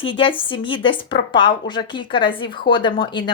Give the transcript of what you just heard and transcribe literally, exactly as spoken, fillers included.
Їдять в сім'ї десь пропав, уже кілька разів ходимо і не.